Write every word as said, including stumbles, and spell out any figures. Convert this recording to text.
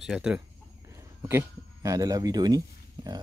Sejahtera. Okey, ha, dalam video ini.